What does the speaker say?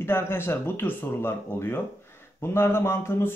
Bir de arkadaşlar bu tür sorular oluyor. Bunlarda mantığımız